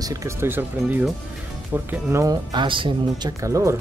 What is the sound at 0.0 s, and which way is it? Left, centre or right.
Speech, centre.